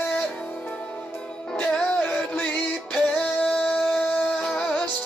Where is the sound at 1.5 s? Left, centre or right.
Centre.